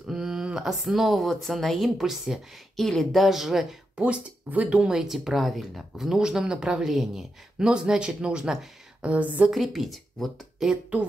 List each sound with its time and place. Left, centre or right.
0.0 s speech: centre
2.7 s speech: centre
3.9 s a woman's voice: right
9.5 s speech: centre